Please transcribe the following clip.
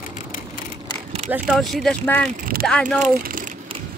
Let's go see this man that I know.